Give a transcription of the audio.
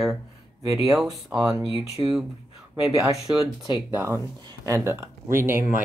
Videos on YouTube. Maybe I should take down and rename my